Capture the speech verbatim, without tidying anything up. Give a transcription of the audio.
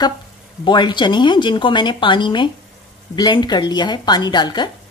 Cup boiled चने हैं जिनको मैंने पानी में ब्लेंड कर लिया है, पानी डालकर।